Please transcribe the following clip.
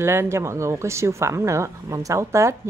Lên cho mọi người một cái siêu phẩm nữa, mùng 6 Tết.